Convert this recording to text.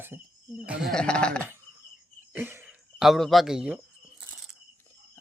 આપણું પાકી ગયું.